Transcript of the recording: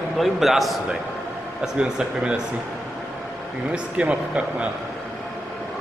Dói o braço, velho. Tá segurando essa câmera assim. Tem um esquema pra ficar com ela.